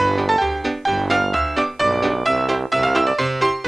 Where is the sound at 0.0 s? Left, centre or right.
Centre.